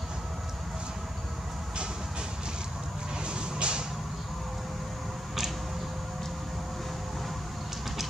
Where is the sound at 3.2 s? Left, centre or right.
Right.